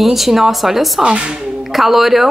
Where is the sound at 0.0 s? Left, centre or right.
Centre.